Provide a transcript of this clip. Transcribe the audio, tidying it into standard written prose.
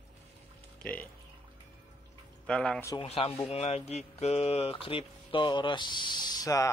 Oke, kita langsung sambung lagi ke Cryptorosa.